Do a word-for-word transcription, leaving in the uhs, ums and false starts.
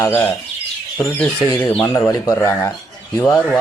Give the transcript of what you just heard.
பிரதிஷ்டை செய்து மன்னர் வழிபடுறாங்க. இவ்வாறு.